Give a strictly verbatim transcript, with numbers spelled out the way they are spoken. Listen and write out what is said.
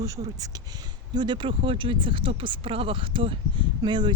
Ужгородський. Люди проходжуються, хто по справах, хто милується.